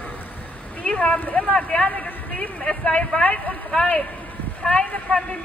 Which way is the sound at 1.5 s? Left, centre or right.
Left.